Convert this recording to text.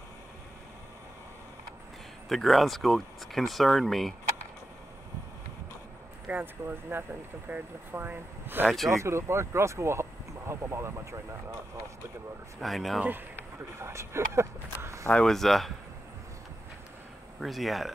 The ground school concerned me. Ground school is nothing compared to flying. Actually, ground school will help them all that much right now. No, it's all stick and rudder. I know. Pretty much. I was, where's he at?